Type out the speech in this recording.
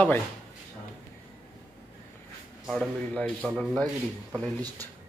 भाई, आड़े मेरी लाइव चलने लग रही प्ले लिस्ट।